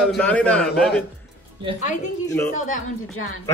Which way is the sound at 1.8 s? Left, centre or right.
Left.